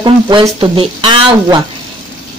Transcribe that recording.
Compuesto de agua.